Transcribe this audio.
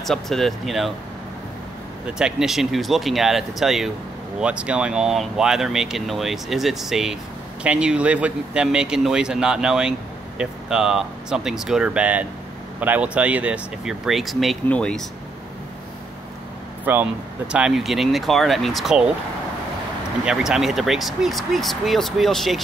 It's up to the technician who's looking at it to tell you what's going on, why they're making noise, is it safe, can you live with them making noise and not knowing if something's good or bad. But I will tell you this, if your brakes make noise from the time you get in the car, that means cold. And every time you hit the brakes, squeak, squeak, squeal, squeal, shake,